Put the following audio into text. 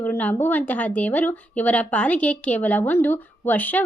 ಇವರು ನಂಬುವಂತಹ ದೇವರು ಇವರ ಪಾಲಿಗೆ ಕೇವಲ ಒಂದು ವರ್ಷ.